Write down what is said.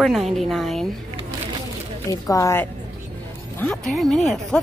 $4.99. They've got not very many of the flip.